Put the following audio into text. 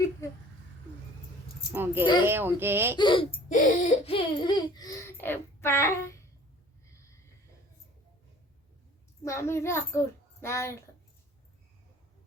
Okay okay. ಮಾಮಿ ಅಕ್ಕ ನಾನು.